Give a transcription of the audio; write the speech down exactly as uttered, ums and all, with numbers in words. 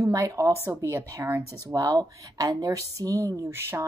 You might also be a parent as well, and they're seeing you shine.